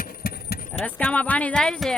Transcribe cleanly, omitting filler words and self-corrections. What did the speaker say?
રસકામાં પાણી જાય છે.